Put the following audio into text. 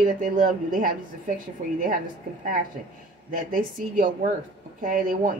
That they love you. They have this affection for you. They have this compassion. That they see your worth, okay? They want